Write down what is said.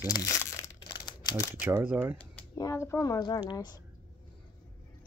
I like the Charizard. Yeah, the promos are nice.